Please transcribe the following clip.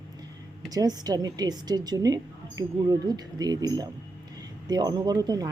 Just আমি টেস্টের জন্যে একটু গুঁড়ো দুধ দিয়ে দিলাম, দিয়ে অনবরত।